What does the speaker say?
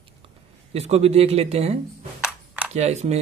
इसको भी देख लेते हैं क्या इसमें।